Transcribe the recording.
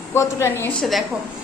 কতটা নিয়ে এসছে দেখো।